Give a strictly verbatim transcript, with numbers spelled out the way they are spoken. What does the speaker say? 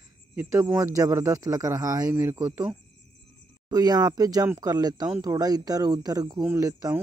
ये तो बहुत ज़बरदस्त लग रहा है मेरे को तो। तो यहाँ पे जंप कर लेता हूँ, थोड़ा इधर उधर घूम लेता हूँ।